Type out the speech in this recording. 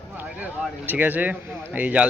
ঠিক আছে, এই জাল।